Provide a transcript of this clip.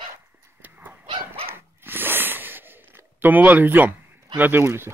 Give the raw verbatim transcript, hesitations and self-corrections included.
То мы вас ждем на этой улице.